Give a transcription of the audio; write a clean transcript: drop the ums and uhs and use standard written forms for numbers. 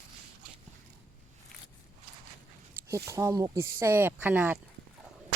เฮ็ดห่อหมกนี่แซ่บขนาด